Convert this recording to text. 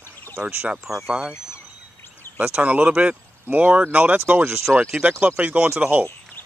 Third shot, par 5. Let's turn a little bit more. No, that's gorgeous, Troy. Keep that club face going to the hole.